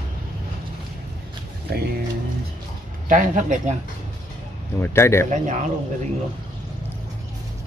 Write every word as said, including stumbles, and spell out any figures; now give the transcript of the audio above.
Cây trái rất đẹp nha. Nhưng mà trái đẹp. Lá nhỏ luôn, cái riêng luôn.